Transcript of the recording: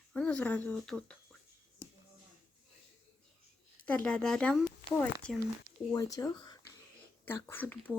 Воно зразу отут. Та-да-да-дам. Потім одяг. Так, футбол.